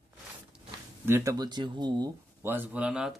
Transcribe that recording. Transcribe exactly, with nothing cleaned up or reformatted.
দুইটা বলছে, Who was Bholanath?